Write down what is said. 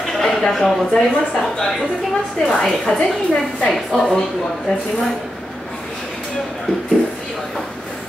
ありがとうございました。続きましては、風になりたいをお送りいたします。